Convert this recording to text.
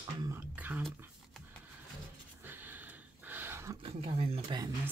On that can. That can go in the bins.